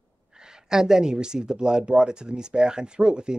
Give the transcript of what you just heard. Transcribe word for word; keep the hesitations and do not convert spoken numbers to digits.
And then he received the blood, brought it to the Mizbeach, and threw it within.